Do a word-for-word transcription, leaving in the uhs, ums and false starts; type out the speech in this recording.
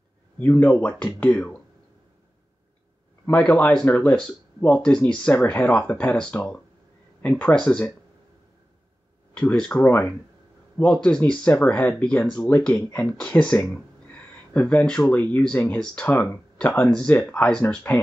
You know what to do. Michael Eisner lifts Walt Disney's severed head off the pedestal and presses it to his groin. Walt Disney's severed head begins licking and kissing, eventually using his tongue to unzip Eisner's pants.